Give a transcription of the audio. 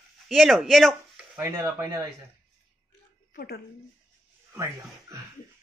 ये लो, ये लो। पहिने रहा इसे। फोटो। बढ़िया।